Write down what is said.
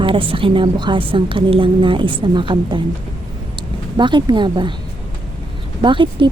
Para sa kinabukasang kanilang nais na makamtan. Bakit nga ba? Bakit di